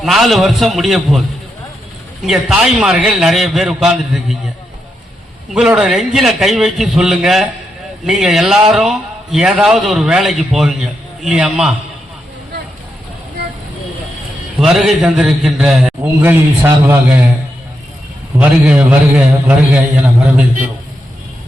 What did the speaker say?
4 வருஷம் முடிய போகுது. இங்க தாய்மார்கள் நிறைய பேர் உட்கார்ந்துட்டு இருக்கீங்க. உங்களோட நெஞ்சில கை வச்சு சொல்லுங்க, நீங்க எல்லாரும் ஏதாவது ஒரு வேலைக்கு போவீங்க இல்லையாம்மா? வருகை தந்திருக்கின்ற உங்களின் சார்பாக வருக வருக வருக என வரவேற்கிறோம்.